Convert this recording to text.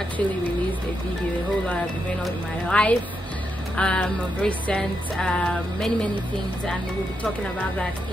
Actually released a video, a whole lot has been going on in my life of recent, many, many things, and we'll be talking about that.